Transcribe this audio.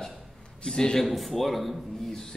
Fica um tempo fora, né? Isso.